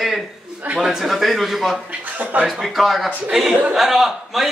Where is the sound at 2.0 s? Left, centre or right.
Right.